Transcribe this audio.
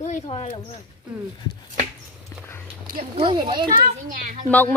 Cưới thôi lùng. Ừ. Cưới thì để em tiền xây nhà. Một.